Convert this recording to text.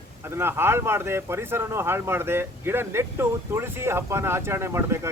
ಅದನ್ನ ಹಾಳು ಮಾಡದೆ, ಪರಿಸರನೂ ಹಾಳು ಮಾಡದೆ, ಗಿಡ ನೆಟ್ಟು ತುಳಸಿ ಹಬ್ಬನ ಆಚರಣೆ ಮಾಡಬೇಕಾಗಿ.